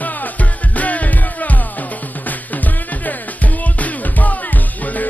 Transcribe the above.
Trinidad, 202.